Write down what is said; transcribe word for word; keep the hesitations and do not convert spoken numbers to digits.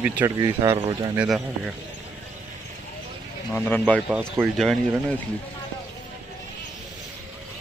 बिछड़ गई सारा रोजान इधर आ गया। नांदरन बाईपास कोई जा नहीं रहा ना इसलिए।